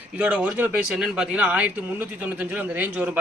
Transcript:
இதோட original price என்னன்னு பார்த்தீங்கன்னா 1395 ரூபா அந்த ரேஞ்ச் வரும்.